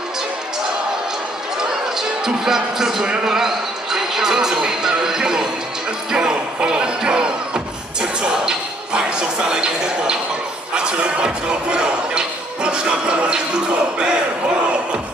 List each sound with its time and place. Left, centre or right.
1.6 s speech: centre
10.7 s music: centre